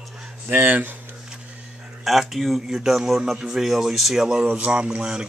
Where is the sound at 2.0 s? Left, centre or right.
Centre.